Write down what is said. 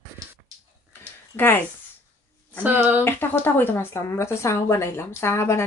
Guys, আমি একটা কথা কইতাম আছলাম, আমরা তো চাও বানাইলাম, চা বানানি।